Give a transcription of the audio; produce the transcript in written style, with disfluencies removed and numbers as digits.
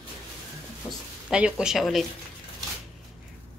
Tapos, tayo ko siya ulit.